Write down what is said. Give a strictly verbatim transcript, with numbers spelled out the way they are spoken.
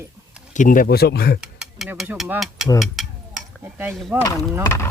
กินแบบผสม เดี๋ยวประชุมบ่ อืม เฮ็ดได้อยู่บ่มันเนาะ